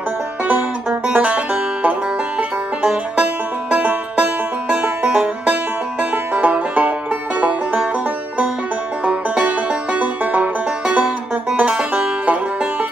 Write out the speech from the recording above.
(no speech)